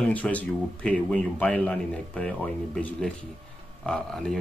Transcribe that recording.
Interest you will pay when you buy land in Epe or in Ibeju-Lekki, and then.